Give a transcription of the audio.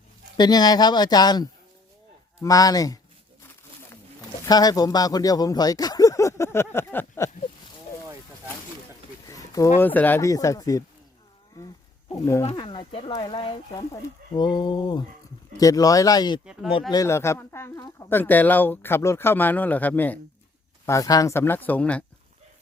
เป็นยังไงครับ อาจารย์มาเนี่ยถ้าให้ผมมาคนเดียวผมถอยกลับ โอ้สถานที่ศักดิ์สิทธิ์ เนอะ ว่าหันละ700ไร่สวนเพิ่น โอ้700ไร่หมดเลยเหรอครับ ตั้งแต่เราขับรถเข้ามาโน่นเหรอครับแม่ปากทางสำนักสงฆ์นะ